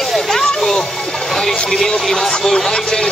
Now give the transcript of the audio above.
Tričko kravičky Milky má svoju majiteľku.